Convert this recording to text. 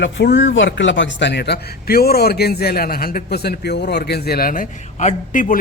Full വർക്കുള്ള Pakistani കേട്ടോ. Pure ഓർഗൻസയിലാണ്, 100% pure ഓർഗൻസയിലാണ്. അടിപൊളി.